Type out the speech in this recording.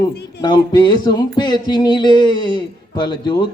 நாம் பேசும் பேச்சினிலே பல.